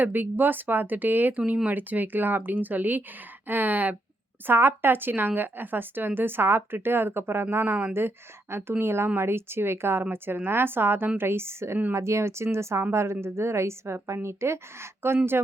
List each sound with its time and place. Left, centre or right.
0.0 s speech: right
4.4 s a woman's voice: right
11.9 s a woman's voice: right